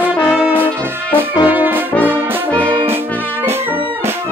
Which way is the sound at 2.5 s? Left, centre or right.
Left.